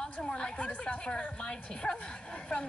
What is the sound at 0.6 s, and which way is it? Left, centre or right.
Speech, left.